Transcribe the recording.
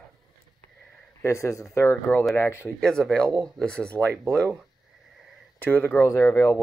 This is the third girl that actually is available. This is light blue. Two of the girls that are available.